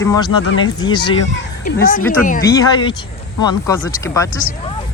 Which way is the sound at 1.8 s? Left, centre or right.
Left.